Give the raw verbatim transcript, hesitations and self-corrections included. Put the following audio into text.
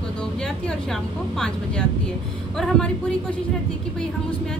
को दो बजे आती है और शाम को पाँच बजे आती है। और हमारी पूरी कोशिश रहती है कि भाई हम उसमें।